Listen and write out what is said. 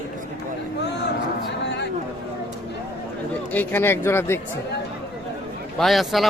এইখানে এক জোড়া দেখছি। ভাই আসসালাম।